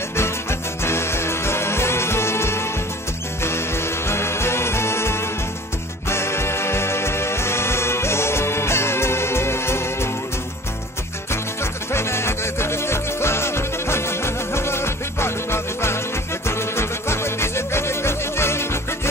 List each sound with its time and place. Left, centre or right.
0.1 s music: left
11.6 s music: left